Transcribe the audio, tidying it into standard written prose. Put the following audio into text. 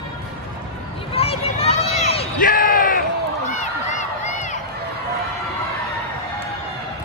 Yeah!